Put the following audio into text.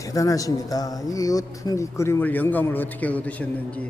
대단하십니다. 이 어떤 그림을 영감을 어떻게 얻으셨는지.